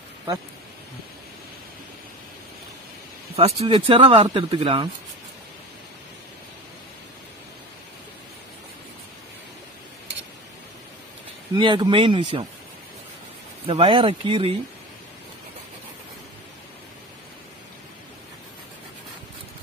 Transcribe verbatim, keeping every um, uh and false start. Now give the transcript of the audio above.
First இதுக்கு சிற வார்த்தை எடுத்துக்கலாம். இனி அதுக்கு மெயின் விஷயம், இந்த வயரை கீறி.